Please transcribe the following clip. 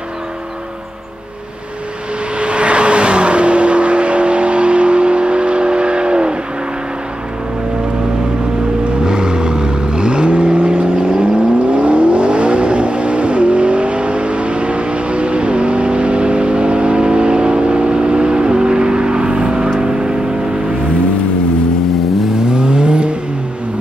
(no speech)